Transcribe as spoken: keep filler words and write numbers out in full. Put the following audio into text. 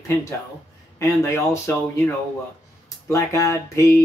Pinto, and they also, you know, uh, black-eyed pea.